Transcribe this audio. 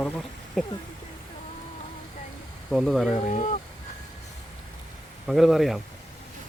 ഒന്ന് തല ഇറങ്ങി. അങ്ങനെ അറിയാം.